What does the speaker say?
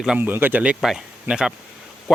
ลำเหมืองก็จะเล็กไปนะครับ